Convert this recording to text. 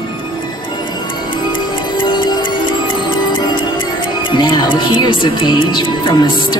Now here's a page from a story.